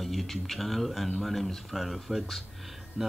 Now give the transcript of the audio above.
YouTube channel, and my name is Friday FX. Now.